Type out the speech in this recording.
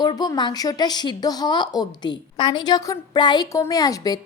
করব মাংসটা সিদ্ধ হওয়া অবধি। পানি যখন প্রায় কমে আসবে।